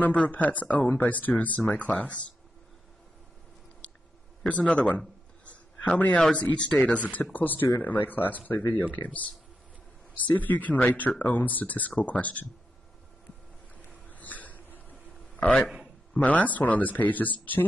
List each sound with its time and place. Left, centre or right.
0.0 s speech: left
4.5 s a sound: left
6.8 s speech: left
8.9 s speech: left
13.8 s a sound: left
15.6 s a man's voice: centre
16.3 s speech: left